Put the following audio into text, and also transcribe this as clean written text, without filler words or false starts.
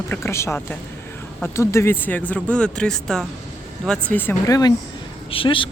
Прикрашати. А тут дивіться, як зробили 328 гривень шишка.